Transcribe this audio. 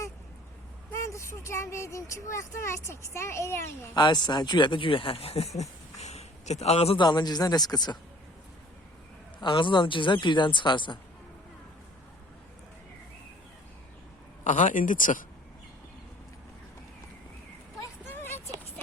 Mən də Furkan verdim ki, bu yaxda mən çəksəm elə oynayım. Ay sən güya də güya. Hə. Get ağacın dalına gizlən, riskə çıx. Ağacın dalına gizlən, birdən çıxarsan. Aha, indi çıx. Bu yaxda mən çəksəm.